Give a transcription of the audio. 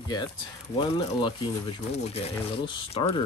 Get one lucky individual will get a little starter.